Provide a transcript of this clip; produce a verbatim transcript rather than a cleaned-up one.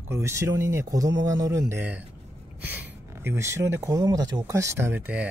これ後ろにね、子供が乗るんで、で、後ろで子供たちお菓子食べて、